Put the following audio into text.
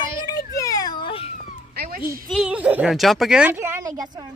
I'm gonna do. I wish. You're gonna jump again? Adriana, guess what I'm